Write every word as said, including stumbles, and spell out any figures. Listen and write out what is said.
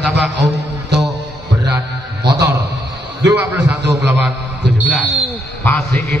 Tambah untuk berat motor dua puluh satu melawan tujuh belas. Masih.